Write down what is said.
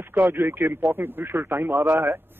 का जो एक important crucial time आ रहा है।